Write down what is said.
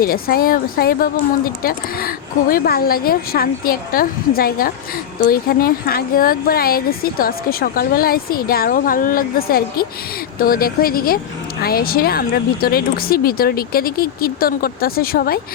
সাই বাবা মন্দিরটা খুবই ভালো লাগে, শান্তি একটা জায়গা। তো এখানে আগেও একবার আয়া গেছি, তো আজকে সকালবেলা আইছি, এটা আরও ভালো লাগতেছে আর কি। তো দেখো এদিকে আয়াসেরা আমরা ভিতরে ঢুকছি, ভিতরে ঢুকে দেখি কীর্তন করতেছে সবাই।